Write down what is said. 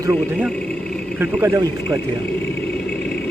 들어오거든요. 별표까지 하면 이쁠 것 같아요.